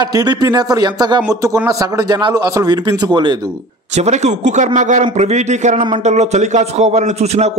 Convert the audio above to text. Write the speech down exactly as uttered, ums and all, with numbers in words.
TDP నేతలు ఎంతగా మొత్తుకున్నా సగటు జనాలు అసలు వినిపించుకోలేదు. చివరికి ఉక్కు కర్మాగారం ప్రైవేటీకరణ మంటల్లో చలి కాచుకోవాలని చూసినా.